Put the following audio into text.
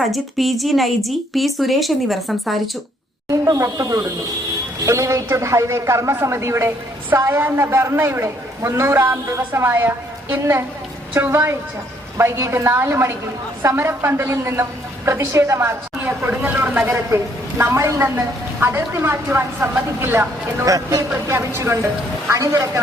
Sajith, PG Naiji, P Suresh എന്നിവർ സംസാരിച്ചു. വീണ്ടും ഒത്തുകൂടുന്നു. എലിവേറ്റഡ് ഹൈവേ കർമ്മസമിതിയുടെ സായാഹ്ന ധർണയുടെ 300-ാം ദിവസമായ ഇന്ന് ചൊവ്വാഴ്ച വൈകിട്ട് 4 മണിക്ക് സമരപ്പന്തലിൽ നിന്നും പ്രതിഷേധ മാർച്ച്. കൊടുങ്ങല്ലൂർ നഗരത്തെ നമ്മളിൽ നിന്ന് അടർത്തി മാറ്റുവാൻ സമ്മതിക്കില്ല എന്ന് ഉറക്കെ പ്രഖ്യാപിച്ചുകൊണ്ട് അണിനിരക്കണം.